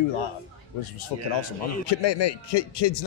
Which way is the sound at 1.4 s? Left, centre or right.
Left.